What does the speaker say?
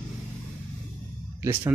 Le están